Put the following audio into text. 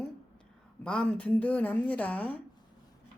마음 든든합니다.